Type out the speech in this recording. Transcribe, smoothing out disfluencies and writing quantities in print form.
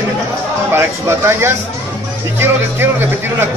Para sus batallas. Y quiero repetir una cosa.